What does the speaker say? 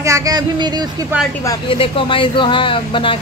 क्या क्या अभी मेरी उसकी पार्टी बाकी है। देखो हमारी जोहा बना।